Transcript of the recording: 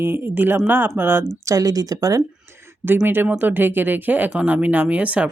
দিলাম না, আপনারা চাইলে দিতে পারেন। 2 মিনিটের মতো ঢেকে রেখে এখন আমি নামিয়ে সার্ভ।